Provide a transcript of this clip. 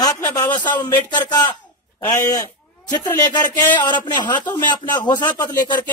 हाथ में बाबा साहब अम्बेडकर का चित्र लेकर के और अपने हाथों में अपना घोषणा पत्र लेकर के।